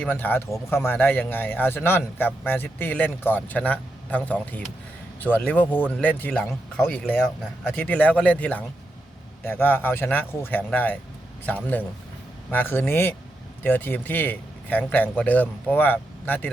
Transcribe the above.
มันถาโถมเข้ามาได้ยังไง อาร์เซนอลกับแมนซิตี้เล่นก่อนชนะทั้งสองทีม ส่วนลิเวอร์พูลเล่นทีหลังเขาอีกแล้วนะอาทิตย์ที่แล้วก็เล่นทีหลัง แต่ก็เอาชนะคู่แข่งได้ 3-1 มาคืนนี้เจอทีมที่แข็งแกร่งกว่าเดิม เพราะว่านัดที่